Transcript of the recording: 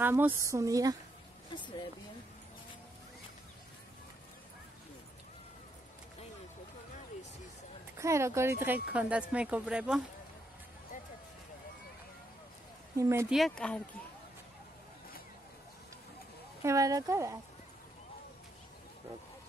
საღამოს სუნია. თქვენ როგორი დღე გქონდათ მეგობრებო? იმედია კარგი. ევა როგორ არის?